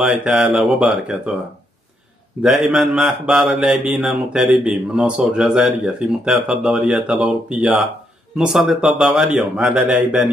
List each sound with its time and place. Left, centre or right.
0.0 s speech: centre
2.4 s speech: centre